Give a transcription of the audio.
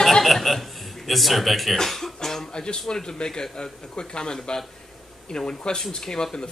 Yes, sir, back here. I just wanted to make a quick comment about, you know, when questions came up in the